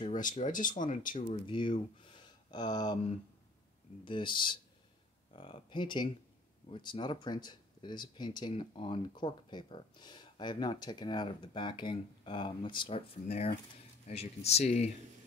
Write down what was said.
Rescue. I just wanted to review this painting. It's not a print, it is a painting on cork paper. I have not taken it out of the backing. Let's start from there. As you can see,